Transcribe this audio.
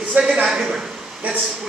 It's like an agreement. Let's put